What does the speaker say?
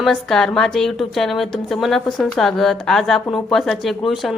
नमस्कार, माझ्या यूट्यूब चॅनलमध्ये तुमचं मनापासून स्वागत. आज आपण उपवासाचे गुळ.